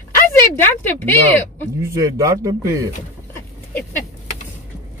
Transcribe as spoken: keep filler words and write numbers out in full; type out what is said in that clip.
I said Doctor Pibb. No, you said Doctor Pibb.